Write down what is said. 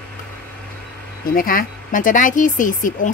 เห็นไหมคะ มันจะได้ที่ 40 อง